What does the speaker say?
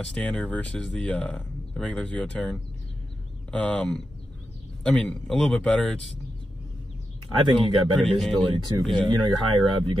Stander versus the regular ZeroTurn. I mean, a little bit better. I think you got better visibility too, because you know you're higher up. You